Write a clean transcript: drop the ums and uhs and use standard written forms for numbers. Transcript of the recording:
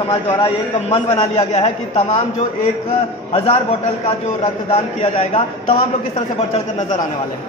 समाज द्वारा एक मन बना लिया गया है कि तमाम जो 1000 बोतल का जो रक्तदान किया जाएगा, तमाम लोग किस तरह से बढ़ चढ़ कर नजर आने वाले हैं।